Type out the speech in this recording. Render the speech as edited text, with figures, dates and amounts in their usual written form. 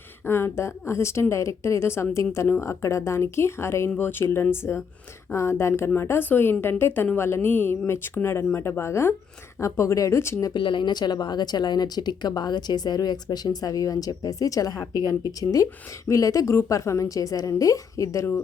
Assistant director ఏదో something తను అక్కడ దానికి ఆ రెయిన్బో చిల్డ్రన్స్ దానికనమాట. సో ఏంటంటే తను వాళ్ళని మెచ్చుకున్నాడు అనమాట, బాగా పొగిడాడు. చిన్నపిల్లలైనా చాలా బాగా చాలా ఎనర్జెటిక్గా బాగా చేశారు ఎక్స్ప్రెషన్స్ అవి ఇవి అని చెప్పేసి చాలా హ్యాపీగా అనిపించింది. వీళ్ళైతే గ్రూప్ పర్ఫార్మెన్స్ చేశారండి ఇద్దరు.